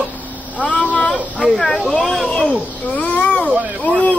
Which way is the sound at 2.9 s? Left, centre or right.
Left.